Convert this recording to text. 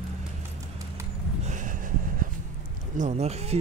No, na chwilę.